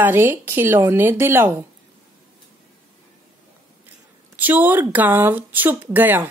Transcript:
सारे खिलौने दिलाओ। चोर गांव छुप गया।